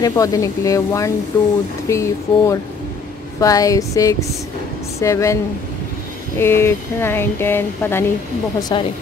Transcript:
पौधे निकले 1 2 3 4 5 6 7 8 9 10, पता नहीं बहुत सारे।